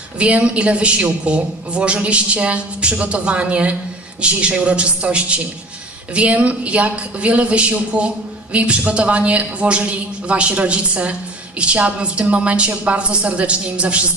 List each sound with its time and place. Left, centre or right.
0.2 s a man's voice: centre